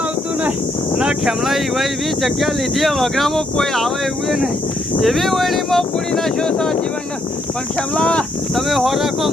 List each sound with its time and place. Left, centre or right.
1.2 s speech: centre
4.9 s speech: centre
7.9 s speech: left
8.5 s speech: centre